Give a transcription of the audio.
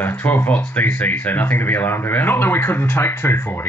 12 volts DC, so nothing to be alarmed about. Not that we couldn't take 240.